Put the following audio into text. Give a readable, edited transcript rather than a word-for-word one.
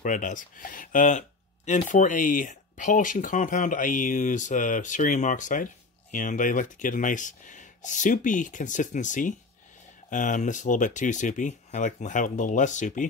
What it does. And for a polishing compound, I use cerium oxide, and I like to get a nice soupy consistency. This is a little bit too soupy. I like to have it a little less soupy.